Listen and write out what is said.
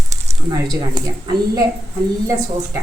ഒന്ന് അഴിച്ച് കാണിക്കാം. നല്ല നല്ല സോഫ്റ്റാണ്.